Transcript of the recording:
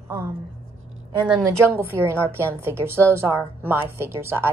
And then the Jungle Fury and RPM figures, those are my figures that I